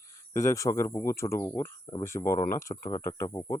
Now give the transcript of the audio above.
তো যাক, শখের পুকুর, ছোটো পুকুর, বেশি বড় না, ছোট্টখাটো একটা পুকুর।